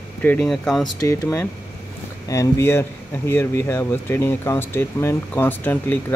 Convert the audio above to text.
Trading account statement, and here we have a trading account statement constantly.